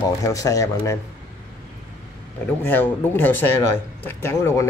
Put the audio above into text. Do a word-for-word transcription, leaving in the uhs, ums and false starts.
Bộ theo xe mà anh em, đúng theo đúng theo xe rồi, chắc chắn luôn anh.